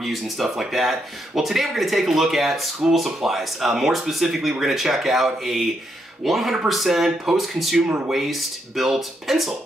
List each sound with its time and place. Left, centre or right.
0.0 s speech: centre